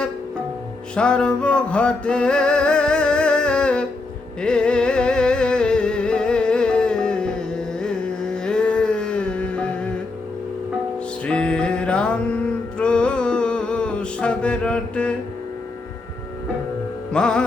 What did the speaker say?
সর্বঘটে। শ্রীরাম প্রসাদ রটে।